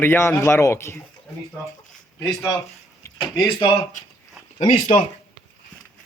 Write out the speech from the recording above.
Мар'ян, 2 роки. На місто. Місто. Місто. На місто.